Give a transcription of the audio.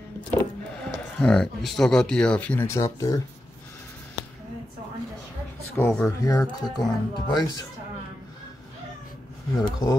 Alright, we still got the Fenix app there. Let's go over here, click on device. We gotta close.